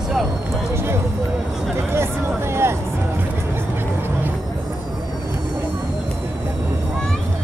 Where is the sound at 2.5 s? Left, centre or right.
Right.